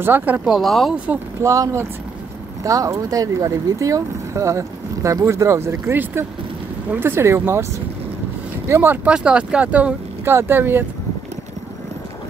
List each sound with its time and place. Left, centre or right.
0.0 s speech: right
0.5 s speech: centre
0.9 s speech: centre
1.4 s speech: right
8.6 s speech: right
9.1 s speech: centre
10.2 s speech: right